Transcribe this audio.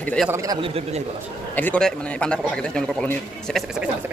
এয়া চাওক, আমি কেনে গলিৰ ভিতৰি ভিতৰি আহিব। এক্সিট কৰোঁতে মানে পাণ্ডাসকল থাকে যে, তেওঁলোকৰ কলনীৰ চেপে চেপে চেপে চেপে।